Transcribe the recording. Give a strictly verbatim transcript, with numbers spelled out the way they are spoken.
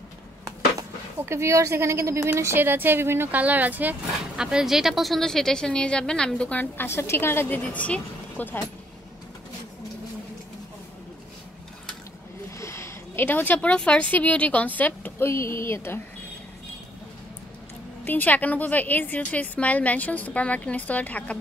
Okay viewers, এখানে কিন্তু বিভিন্ন শেড আছে, বিভিন্ন কালার আছে, আপনাদের যেটা পছন্দ সেটা এসে নিয়ে যাবেন। আমি দোকান আসার ঠিকানাটা দিয়ে দিচ্ছি কোথায়। এটা হচ্ছে পুরো ফার্সি বিউটি কনসেপ্ট, ওই ইয়েটা তিনশো একানব্বই by eight zero three Smile Mansion, super market, নিচতলা, ঢাকা।